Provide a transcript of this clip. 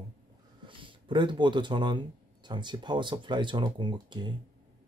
Breadboard 전원 장치, power supply 전원 공급기.